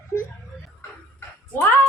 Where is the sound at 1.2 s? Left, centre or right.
Left.